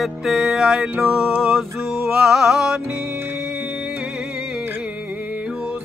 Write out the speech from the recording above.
তে আইলো জুয়ানি।